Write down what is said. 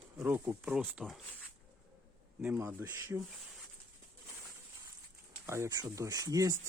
Року просто нема дощу. А якщо дощ є,